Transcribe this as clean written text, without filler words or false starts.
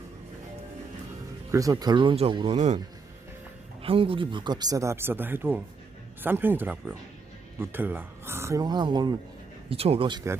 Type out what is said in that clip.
그래서 결론적으로는 한국이 물가 비싸다 비싸다 해도 싼 편이더라고요. 누텔라 이런 거 하나 먹으면 2,500원씩 돼야.